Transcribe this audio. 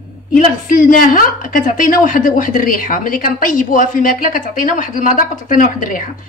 الا غسلناها كتعطينا واحد الريحة، ملي كنطيبوها في الماكلة كتعطينا واحد المذاق وتعطينا واحد الريحة.